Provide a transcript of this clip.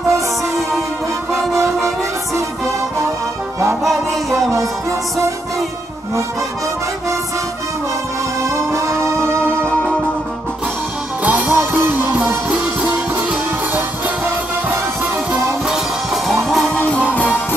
Sí, no puedo vivir sin tu amor. Cada día más pienso en ti, no puedo vivir sin tu amor. Cada día más pienso en ti, no puedo vivir sin tu amor. Cada día más.